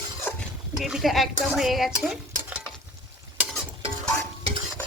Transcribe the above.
গ্রেভিটা একদম হয়ে গেছে।